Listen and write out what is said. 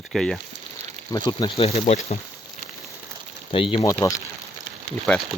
Таке є. Ми тут знайшли грибочку. Та їмо трошки. І песку.